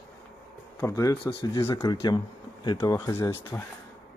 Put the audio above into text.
Продается в связи с закрытием этого хозяйства.